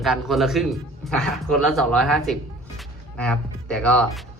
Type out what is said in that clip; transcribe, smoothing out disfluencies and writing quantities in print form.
กันคนละครึ่ง คนละ250นะครับ แต่ก็